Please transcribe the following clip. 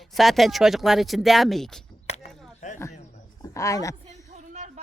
Zaten çocuklar için değil mi? Aynen.